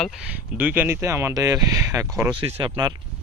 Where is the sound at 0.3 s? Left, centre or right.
Right.